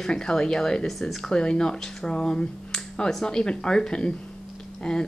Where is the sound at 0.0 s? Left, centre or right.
Centre.